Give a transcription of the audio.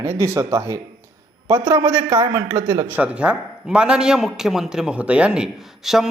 दिसत आहे. पत्रामध्ये काय म्हटलं ते लक्षात घ्या. माननीय मुख्यमंत्री महोदयांनी 100.